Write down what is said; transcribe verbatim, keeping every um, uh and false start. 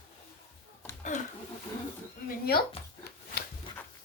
잠깐만요.